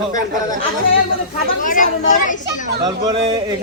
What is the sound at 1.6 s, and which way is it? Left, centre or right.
Speech, left.